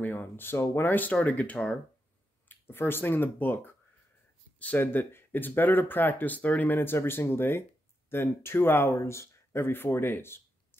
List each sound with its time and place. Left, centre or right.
0.0 s speech: left
1.2 s speech: left
2.4 s speech: left
4.7 s speech: left
6.8 s speech: left